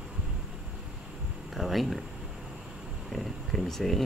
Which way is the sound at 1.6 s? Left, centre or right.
Centre.